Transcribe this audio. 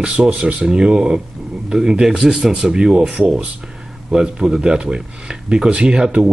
Saucers and in the existence of UFOs, let's put it that way, because he had to.